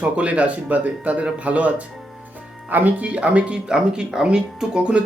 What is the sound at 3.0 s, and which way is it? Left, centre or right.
Speech, right.